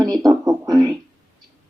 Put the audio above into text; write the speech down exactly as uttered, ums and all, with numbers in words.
นี้ตอบคอควาย